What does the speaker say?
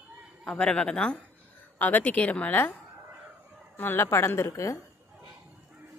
அவரை வகை தான். அகத்திக்கீரை மேலே நல்லா படர்ந்துருக்கு.